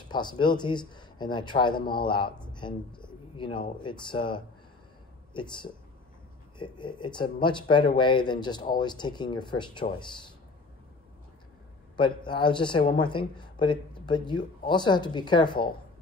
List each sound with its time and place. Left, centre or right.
0.1 s speech: centre
12.0 s speech: centre